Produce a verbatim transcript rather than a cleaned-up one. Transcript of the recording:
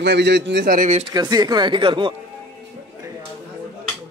मैं भी जब इतने सारे वेस्ट कर दिए, एक मैं भी करूँगा।